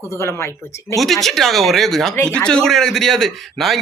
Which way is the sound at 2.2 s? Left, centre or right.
Centre.